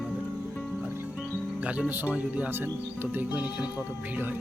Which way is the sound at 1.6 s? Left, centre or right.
Centre.